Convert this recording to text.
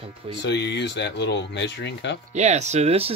So you use that little measuring cup? Yeah, so this